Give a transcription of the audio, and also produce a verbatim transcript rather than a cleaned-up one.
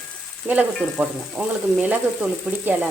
மிளகுத்தூள் போட்டுங்க. உங்களுக்கு மிளகுத்தூள் பிடிக்கலை.